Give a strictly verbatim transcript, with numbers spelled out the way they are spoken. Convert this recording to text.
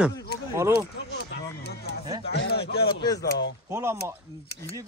Alo. Kola ma.